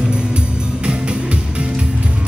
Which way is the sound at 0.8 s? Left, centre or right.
Right.